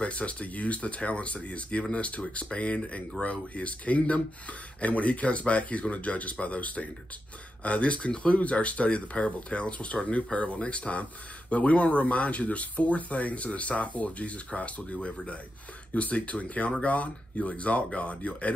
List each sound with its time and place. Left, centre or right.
0.0 s speech: left